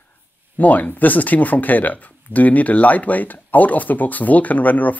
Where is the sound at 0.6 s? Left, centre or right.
Left.